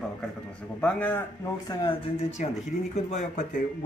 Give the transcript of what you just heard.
わかるかと思うんですけど、バーガーの大きさが全然違うんで、ヒレ肉の場合はこうやって。